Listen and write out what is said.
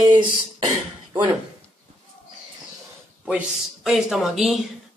Bueno, pues hoy estamos aquí.